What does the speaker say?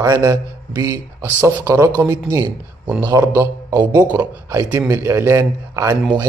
معانا بالصفقة رقم 2، والنهاردة أو بكرة هيتم الإعلان عن.